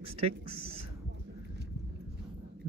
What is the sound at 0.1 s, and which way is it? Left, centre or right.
Speech, centre.